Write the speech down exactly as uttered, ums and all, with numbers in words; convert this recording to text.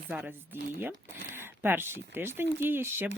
Зараз діє. Перший тиждень діє, ще.